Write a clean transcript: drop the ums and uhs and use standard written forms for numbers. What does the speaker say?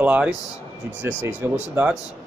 Polaris de 16 velocidades.